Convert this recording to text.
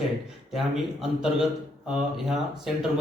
आहेत त्या आम्ही अंतर्गत ह्या सेंटरमध्ये.